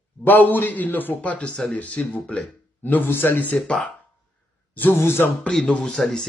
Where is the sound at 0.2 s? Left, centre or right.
Left.